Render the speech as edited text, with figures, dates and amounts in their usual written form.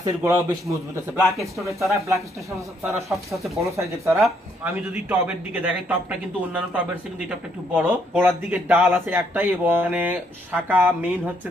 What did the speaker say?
এর গোড়াও বেশ মজবুত আছে। ব্ল্যাক স্টোনের চারা, ব্ল্যাক স্টোনের চারা সবচেয়ে বড় সাইজের চারা। আমি যদি টবের দিকে দেখাই, টবটা কিন্তু অন্যান্য টবের চেয়ে কিন্তু এই টবটা একটু বড়। গোড়ার দিকে ডাল আছে একটাই এবং এখানে শাখা মেইন হচ্ছে।